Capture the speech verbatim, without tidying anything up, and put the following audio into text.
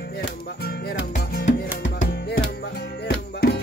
Deramba, deramba, deramba, deramba, deramba.